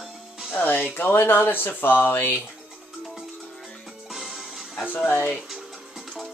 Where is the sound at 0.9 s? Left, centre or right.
Left.